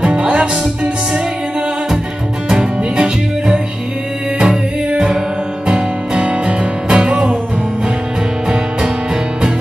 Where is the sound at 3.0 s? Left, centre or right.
Right.